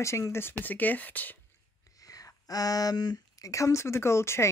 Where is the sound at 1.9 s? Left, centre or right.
Left.